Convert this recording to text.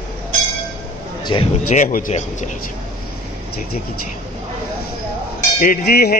जय हो जय हो जय हो जय हो जय जय जय की जय। सेठ जी है।